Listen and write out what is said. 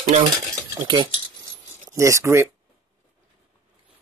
Now, okay, this grip.